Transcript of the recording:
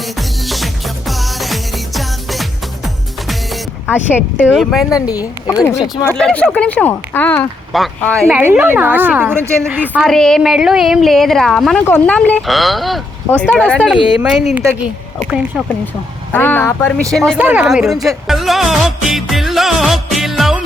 ఆ షర్ట్. ఏమైందండి? ఎవరి ఒక్క నిమిషం, గురించి ఒక్క నిమిషం, ఒక్క నిమిషం. ఏమైంది? మెడలోనా? నా షర్ట్ గురించి ఎందుకు తీస్తున్నారు? అరే, మెడలో ఏం లేదురా, మనం కొందాంలే. వస్తాడు, వస్తాడు. ఏమైంది ఇంతకి? ఒక్క నిమిషం, ఒక్క నిమిషం. అరే, నా పర్మిషన్ వస్తారు కదా మీరు. గురించి.